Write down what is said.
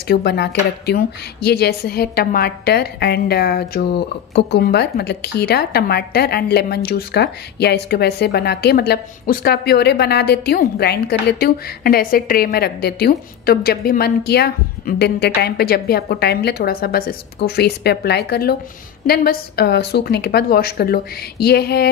Cube बना के रखती हूँ। ये जैसे है टमाटर एंड जो कुकुम्बर मतलब खीरा, टमाटर and lemon juice का, या इसको वैसे बना के मतलब उसका प्योरे बना देती हूँ, ग्राइंड कर लेती हूँ एंड ऐसे ट्रे में रख देती हूँ। तो जब भी मन किया दिन के टाइम पे, जब भी आपको टाइम मिले, थोड़ा सा बस इसको फेस पे अप्लाई कर लो, then बस सूखने के बाद वॉश कर लो। ये है।